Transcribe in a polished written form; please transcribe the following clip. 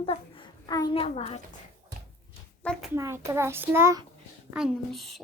Ayna vardı. Bakın arkadaşlar. Aynamız.